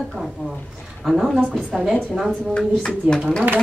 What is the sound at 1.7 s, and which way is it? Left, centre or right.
Speech, centre.